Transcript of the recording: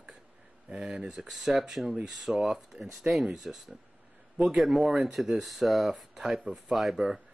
and is exceptionally soft and stain resistant. We'll get more into this type of fiber.